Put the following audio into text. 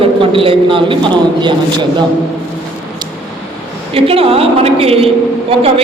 ఉన్నటువంటి లేఖనాలని మనం ధ్యానం చేద్దాం. ఇక్కడ మనకి ఒక